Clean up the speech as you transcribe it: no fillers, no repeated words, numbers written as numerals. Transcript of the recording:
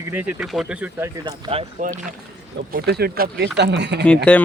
विघ्नेश इथे फोटोशूटसाठी जात आहे, पण फोटोशूटचा प्लेस चांगला आहे. इथे.